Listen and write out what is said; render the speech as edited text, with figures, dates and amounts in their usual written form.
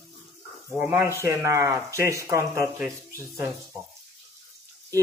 Włamanie się na czyjeś konto to jest przestępstwo.